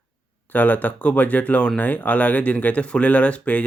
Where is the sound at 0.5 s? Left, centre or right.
Left.